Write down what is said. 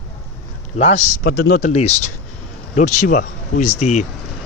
Last but not the least, Lord Shiva, who is the